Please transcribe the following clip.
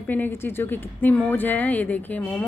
पीने की चीज़ों की कितनी मौज है। ये देखिए मोमो।